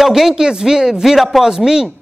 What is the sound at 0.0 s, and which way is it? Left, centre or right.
A woman's voice, centre.